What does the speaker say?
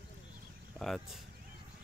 5।